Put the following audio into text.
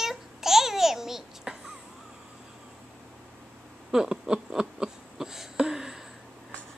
Play with me.